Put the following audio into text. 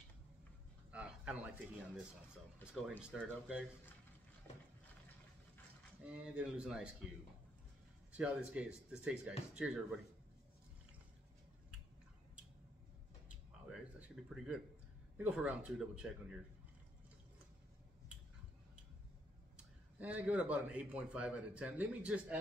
I don't like Tajín on this one, so let's go ahead and stir it up, guys. And didn't lose an ice cube. See how this tastes, guys. Cheers, everybody. Wow, guys, that should be pretty good. Let me go for round two, double check on here. And I give it about an 8.5 out of 10. Let me just add